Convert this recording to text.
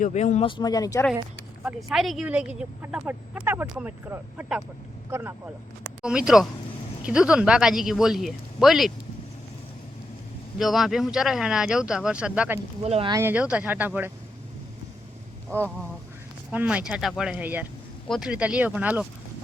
જો ભેહું મસ્ત મજાની ચરે છે. બાકી સારી કેવી લાગી છે, ફટાફટ ફટાફટ કમેન્ટ કરો, ફટાફટ કર નાખો. હાલો તો મિત્રો, કીધું તું ને બાકાજી કી બોલીએ, બોલી. જો વાં ભેહું ચરે છે અને આ જવતા વરસાદ બાકાજી કી બોલાવા, અહીંયા જવતા છાંટા પડે. ઓહો, ફોનમાં છાંટા પડે છે યાર. કોથળી તો લઈએ પણ હાલો.